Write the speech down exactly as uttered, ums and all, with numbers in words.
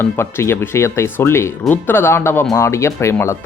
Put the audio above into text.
பற்றிய விஷயத்தை சொல்லி ருத்ர தாண்டவம் ஆடிய பிரேமலதா.